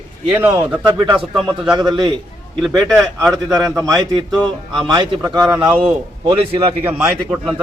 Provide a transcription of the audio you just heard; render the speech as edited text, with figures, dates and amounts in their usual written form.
ಏನು ದತ್ತಪೀಠ ಸುತ್ತಮುತ್ತ ಜಾಗದಲ್ಲಿ ಇಲ್ಲಿ ಬೇಟೆ ಆಡುತ್ತಿದ್ದಾರೆ ಅಂತ ಮಾಹಿತಿ ಇತ್ತು. ಆ ಮಾಹಿತಿ ಪ್ರಕಾರ ನಾವು ಪೊಲೀಸ್ ಇಲಾಖೆಗೆ ಮಾಹಿತಿ ಕೊಟ್ಟ ನಂತರ.